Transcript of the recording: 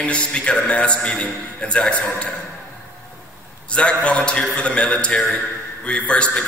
To speak at a mass meeting in Zach's hometown. Zach volunteered for the military, where he first began.